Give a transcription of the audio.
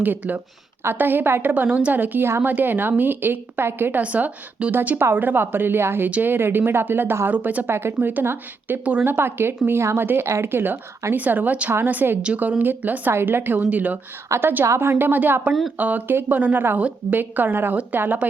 घेतलं. आता हे बॅटर बनवून झालं की ह्यामध्ये आहे ना मी एक पॅकेट असं दुधाची पावडर वापरलेली आहे, जे रेडीमेड आपल्याला 10 रुपयाचं पॅकेट मिळतं ना, ते पूर्ण पॅकेट मी ह्यामध्ये ॲड केलं आणि सर्व छान असे एकजीव करून घेतलं, साईडला ठेवून दिलं. आता ज्या भांड्यामध्ये आपण केक बनवणार आहोत, बेक करणार आहोत, त्याला.